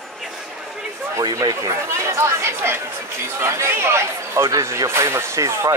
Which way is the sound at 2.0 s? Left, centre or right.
Right.